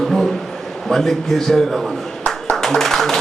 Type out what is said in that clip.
మళ్ళీ కేసీఆర్ రమ్మన్నారు.